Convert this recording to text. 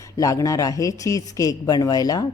लागणार आहे cheese cake बनवायला.